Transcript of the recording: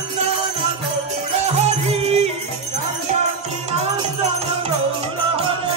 Gaura Hari.